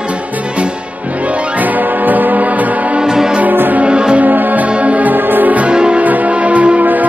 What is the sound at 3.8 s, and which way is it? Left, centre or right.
Music, right.